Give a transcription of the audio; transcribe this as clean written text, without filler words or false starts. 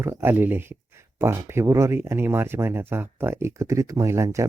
आलेले आहे. पहा, फेब्रुवारी आणि मार्च महिन्याचा हप्ता एकत्रित महिलांच्या.